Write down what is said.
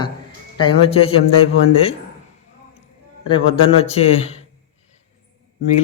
Time వచ్చేసి 8 అయిపోయింది. రేపు పొద్దున్న వచ్చి మిగిలిన.